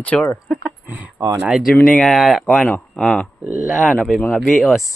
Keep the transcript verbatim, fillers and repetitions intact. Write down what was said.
Sure. Oh, na Jimny nga ko ano. Oh, la na pa yung mga bios.